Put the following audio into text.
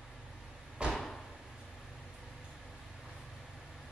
(no speech)